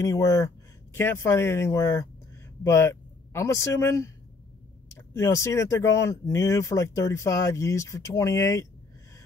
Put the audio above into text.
Anywhere. Can't find it anywhere. But I'm assuming, you know, seeing that they're going new for like 35, used for 28.